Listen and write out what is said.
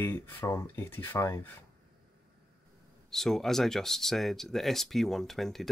From 85. So as I just said, the SP120